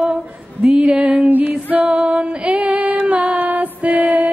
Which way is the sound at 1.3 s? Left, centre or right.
Right.